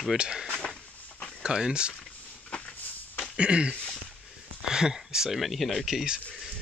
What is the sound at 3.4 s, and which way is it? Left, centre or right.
Speech, right.